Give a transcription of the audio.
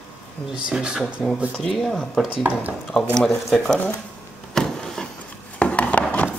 Vamos inserir só aqui uma bateria, a partida alguma deve ter carga.